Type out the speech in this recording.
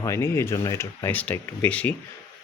হয়নি, এই জন্য এটার প্রাইসটা একটু বেশি।